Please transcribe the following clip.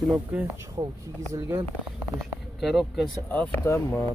Knopka, чехол kiygizilgan, korobkasi avtomat.